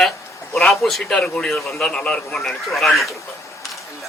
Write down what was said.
ஒரு ஆப்போசிட்டாக இருக்கக்கூடியவர் வந்தால் நல்லா இருக்குமான்னு நினச்சி வராமல் இருப்பார்.